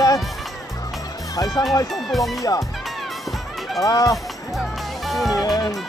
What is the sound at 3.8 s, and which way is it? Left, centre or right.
Speech, left.